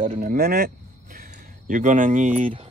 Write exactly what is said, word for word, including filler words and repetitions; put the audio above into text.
That in a minute. You're gonna need